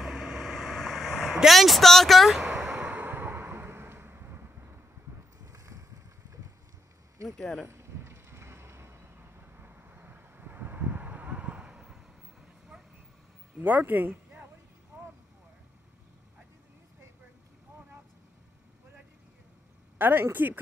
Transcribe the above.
Gang stalker. Look at it. Working. Yeah, what do you keep calling me for? I do the newspaper and you keep calling out to me. What did I do to you? I didn't keep